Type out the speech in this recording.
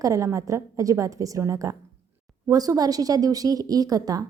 करायला मात्र अजिबात विसरू नका. वसुबारशीच्या दिवशी ही कथा.